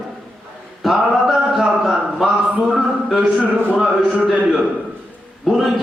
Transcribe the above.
Tarladan kalkan mahsulün öşürü, buna öşür deniyor. Bunun